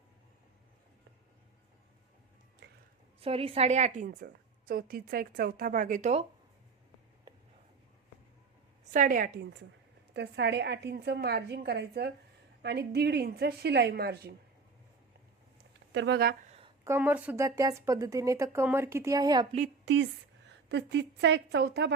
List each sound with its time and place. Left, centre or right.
2.6 s a sound: right
3.2 s a woman's voice: right
8.8 s a woman's voice: right
15.9 s a woman's voice: right
16.5 s a sound: right
16.8 s speech: centre
19.8 s a woman's voice: right